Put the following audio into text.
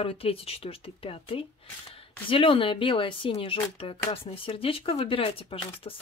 Третий, четвертый, пятый. Зеленое, белое, синее, желтое, красное сердечко. Выбирайте, пожалуйста,